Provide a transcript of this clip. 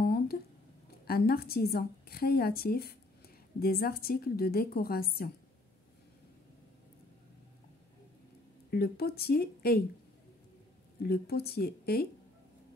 Un artisan créatif des articles de décoration. Le potier est. Le potier est.